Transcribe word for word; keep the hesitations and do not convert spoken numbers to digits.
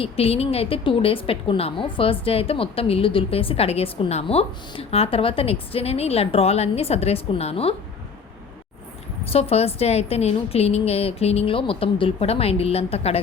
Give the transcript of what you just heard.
Cleaning అయితే two days పెట్టుకున్నాము. First day అయితే మొత్తం ఇల్లు దులిపేసి కడిగేసుకున్నాము. ఆ తర్వాత నెక్స్ట్ డే నేను ఇలా డ్రాలన్నీ సదిరేసుకున్నాను. So first day అయితే నేను క్లీనింగ్ క్లీనింగ్లో మొత్తం దులపడం అండ్ ఇల్లంతా కడగ.